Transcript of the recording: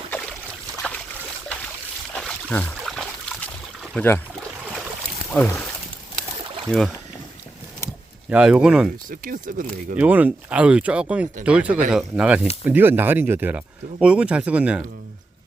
자, 보자. 아유, 이거. 야, 요거는, 썩긴 썩었네 이거. 요거는, 아유, 조금 덜 썩어서 나가리. 니가 나가리인지 어떻게 알아? 어, 요건 잘 썩었네.